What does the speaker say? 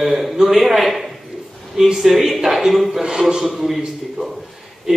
Non era inserita in un percorso turistico.